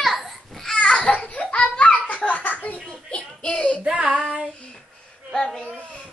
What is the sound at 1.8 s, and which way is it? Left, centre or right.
Belly laugh, left.